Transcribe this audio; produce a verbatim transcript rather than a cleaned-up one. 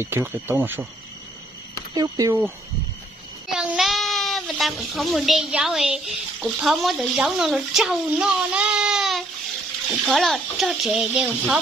Kiểu cái tông là sao? Piu piu. Lần na, và ta cũng có một đi giáo ấy, cũng có một đứa giáo nó là trâu nó nè, cũng có là cho trẻ đều có.